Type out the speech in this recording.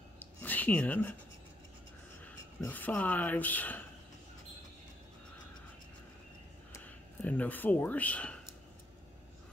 10. No fives. And no fours.